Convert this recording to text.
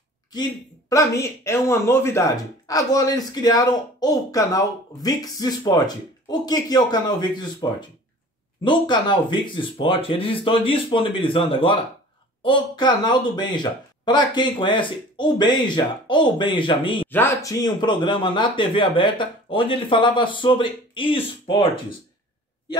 Que para mim é uma novidade. Agora eles criaram o canal Vix Sport. O que que é o canal Vix Sport? No canal Vix Sport, eles estão disponibilizando agora o canal do Benja. Para quem conhece, o Benja ou Benjamin já tinha um programa na TV aberta onde ele falava sobre esportes. E